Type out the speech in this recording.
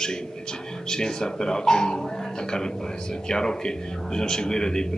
Semplici, senza peraltro attaccare il prezzo. È chiaro che bisogna seguire dei